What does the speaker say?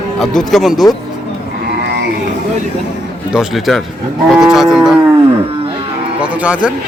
আর দুধ কেমন? দুধ 10 লিটার। কত চাচ্ছেন দাম? কত চাচ্ছেন?